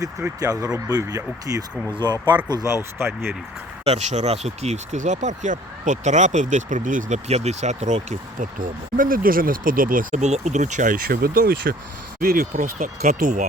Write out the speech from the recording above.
Відкриття зробив я у Київському зоопарку за останній рік. Перший раз у Київський зоопарк я потрапив десь приблизно 50 років по тому. Мені дуже не сподобалося, це було удручаюче видовище. Звірів просто катував.